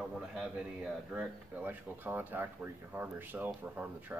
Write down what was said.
Don't want to have any direct electrical contact where you can harm yourself or harm the tractor.